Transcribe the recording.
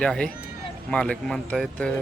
आहे. मालक म्हणतायत.